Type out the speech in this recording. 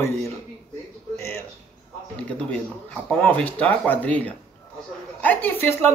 Banheiro. Era. Briga do medo. Rapaz, uma vez tá a quadrilha. Aí é difícil lá.